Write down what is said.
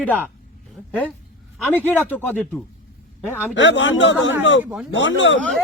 কিডা? হ্যাঁ, আমি কি ডাক্তার কদ একটু? হ্যাঁ, আমি তো বন্ধ বন্ধ বন্ধ।